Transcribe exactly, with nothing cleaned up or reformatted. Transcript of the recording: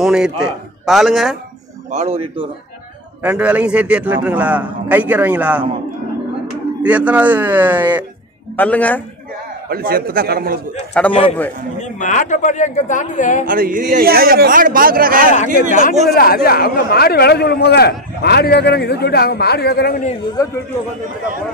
மூணு ஈத்து. பாலுங்க? பால் ஒரு எட்டு வரும். ரெண்டு வேலையும் சேர்த்து எட்டு லிட்டருங்களா? கை கறவைங்களா? இது எத்தனாவது பல்லுங்க? பல்லு சேர்த்து தான் கடமுளப்பு. கடமுளப்பு. நீ மாட்டை பாரு, எங்க தாண்டுது? அட இது ஏன் மாடு பாக்குறாங்க. அங்க தாண்டுதுல, அது அவங்க மாடு விலை சொல்லும் போத மாடு கேக்குறாங்க, இதை சொல்லிட்டு அவங்க மாடு கேக்குறாங்க, நீ இதை சொல்லிட்டு உட்காந்துட்டு.